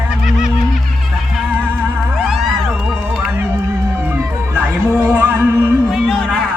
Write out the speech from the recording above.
ศรัทธาล้วน ไหลมวน